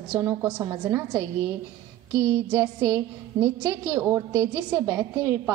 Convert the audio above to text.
सज्जनों को समझना चाहिए कि जैसे नीचे की ओर तेजी से बहते हुए।